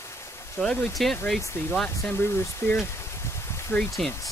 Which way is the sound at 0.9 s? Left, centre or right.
Centre.